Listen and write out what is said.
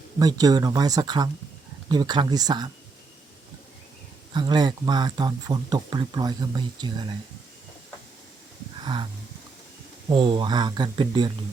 ไม่เจอหน่อไม้สักครั้ง นี่เป็นครั้งที่สาม ครั้งแรกมาตอนฝนตกปล่อยๆก็ไม่เจออะไร ห่าง โอ้ห่างกันเป็นเดือนอยู่